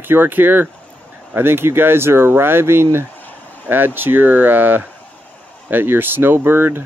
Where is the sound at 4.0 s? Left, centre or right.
Right.